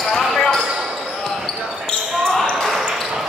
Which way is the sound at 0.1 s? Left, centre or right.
Centre.